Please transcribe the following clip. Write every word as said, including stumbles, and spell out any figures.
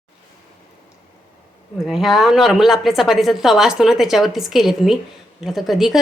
बघा, ह्या नॉर्मल आपल्या चपातीचा तवा असतो ना, त्याच्यावरतीच केलेत मी. आता कधी.